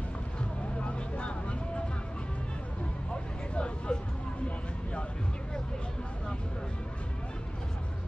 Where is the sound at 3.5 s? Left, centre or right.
Left.